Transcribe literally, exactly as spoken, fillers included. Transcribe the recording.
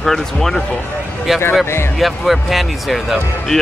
Heard it's wonderful. You have to wear you have to wear panties there though. Yeah.